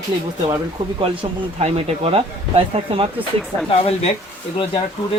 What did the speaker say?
দেখলেই বুঝতে পারবেন, খুবই কোয়ালিটি সম্পূর্ণ থাইমেটে করা। প্রাইস থাকছে মাত্র 600। ট্রাভেল ব্যাগ, এগুলো যারা ট্যুরে।